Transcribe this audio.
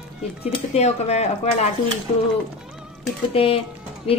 ఇది చిదిపితే ఒకవేళ అటు ఇటు తిప్పితే.